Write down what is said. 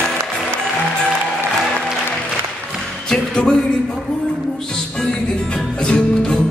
Те, кто были, по-моему, сплыли, а те, кто